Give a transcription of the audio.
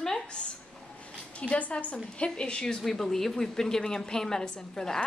Mix. He does have some hip issues, we believe. We've been giving him pain medicine for that.